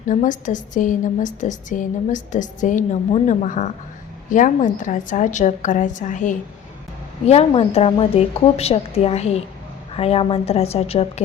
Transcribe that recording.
नमस्तस्यै नमस्तस्यै नमस्तस्यै नमो नमः या मंत्राचा जप करायचा आहे. या मंत्रामध्ये खूप शक्ती आहे. हा या मंत्राचा जप.